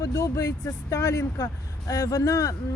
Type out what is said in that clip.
Подобається Сталінка, вона.